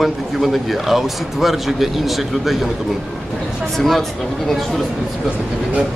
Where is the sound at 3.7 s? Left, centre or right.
Centre.